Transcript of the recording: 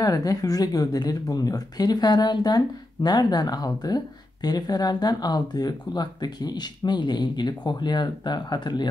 Arada hücre gövdeleri bulunuyor. Periferalden nereden aldı? Periferalden aldığı kulaktaki işitme ile ilgili kohleada hatırlayalım.